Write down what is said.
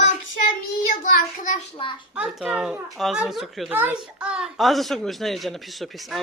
Akşam yiyordu arkadaşlar. Evet, ağzına sokuyordu biraz. Ağzına sokmuyorsun, hayır canım, pis o pis.